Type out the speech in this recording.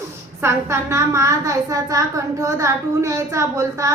सांगताना महादायसाचा कंठ दाटून यायचा. बोलता.